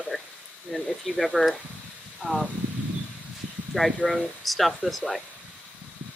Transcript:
And if you've ever dried your own stuff this way.